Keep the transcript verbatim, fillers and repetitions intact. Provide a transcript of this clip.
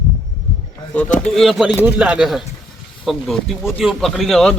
તો તો તું એ પડી એવું જ લાગે છે. કોક ધોતી બોતી પકડીને હવે.